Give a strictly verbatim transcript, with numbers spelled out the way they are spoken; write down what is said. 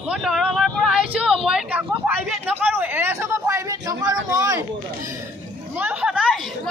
মই দৰঙৰ পৰা আহিছোঁ। মই কাকো ভয়ভীত নকৰোঁ, এ এছকো ভয়ভীত নকৰোঁ। মই মই সদায়।